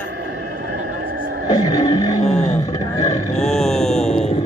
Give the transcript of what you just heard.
Oh. Oh.